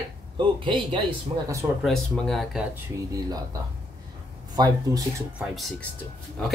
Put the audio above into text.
Okay guys, mga ka-Swertres, mga ka-3D Lotto. 526 ug 562. Okay.